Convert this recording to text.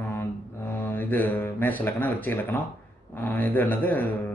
இது மேஷ லக்கணம், விருச்சிக லக்கணம், இது என்னது?